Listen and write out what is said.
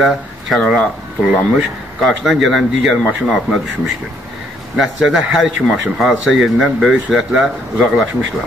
Kənara tullanmış, qarşıdan gələn digər maşın altına düşmüşdür. Nəticədə hər iki maşın hadisə yerindən böyük sürətlə uzaqlaşmışlar.